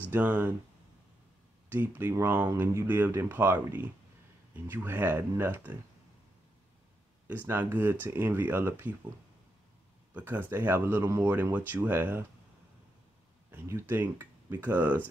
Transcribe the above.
Done deeply wrong and you lived in poverty and you had nothing. It's not good to envy other people because they have a little more than what you have. And you think because